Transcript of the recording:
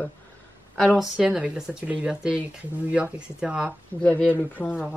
à l'ancienne avec la Statue de la Liberté, écrit New York, etc. Vous avez le plan genre.